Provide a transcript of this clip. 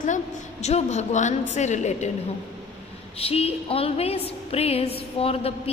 मतलब जो भगवान से रिलेटेड हो। She always prays for the